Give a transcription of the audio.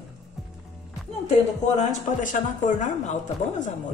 Não tendo corante, pode deixar na cor normal, tá bom, meus amores?